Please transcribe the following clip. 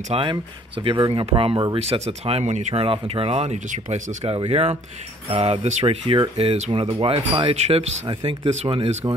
Time. So if you're ever having a problem where it resets the time when you turn it off and turn it on, you just replace this guy over here. This right here is one of the Wi-Fi chips. I think this one is going